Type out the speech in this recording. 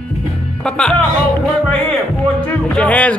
Papa. Oh, point right here. 4-2. Let your hands.